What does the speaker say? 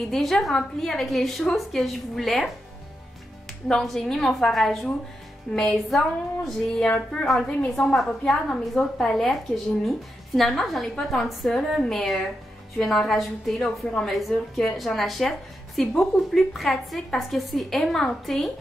J'ai déjà rempli avec les choses que je voulais. Donc j'ai mis mon fard à joues maison, j'ai un peu enlevé mes ombres à paupières dans mes autres palettes que j'ai mis. Finalement, j'en ai pas tant que ça, là, mais je vais en rajouter là, au fur et à mesure que j'en achète. C'est beaucoup plus pratique parce que c'est aimanté.